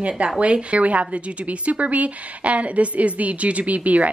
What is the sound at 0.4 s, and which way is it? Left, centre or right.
Speech, right.